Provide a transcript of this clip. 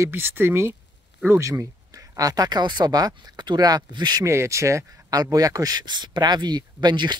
Zajebistymi ludźmi. A taka osoba, która wyśmieje cię albo jakoś sprawi, będzie